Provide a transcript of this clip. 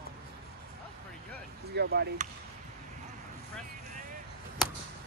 That was pretty good. Here you go, buddy. I'm impressed with that.